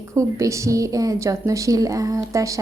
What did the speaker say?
খুব বেশি যত্নশীলতার।